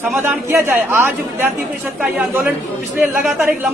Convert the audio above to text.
समाधान किया जाए। आज विद्यार्थी परिषद का ये आंदोलन पिछले लगातार एक लंबा